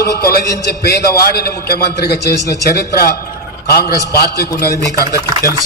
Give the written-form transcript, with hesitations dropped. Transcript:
తొలగించి పేదవాడిని ముఖ్యమంత్రిగా చేసిన చరిత్ర కాంగ్రెస్ పార్టీకి ఉన్నది, మీకు అందరికీ తెలుసు.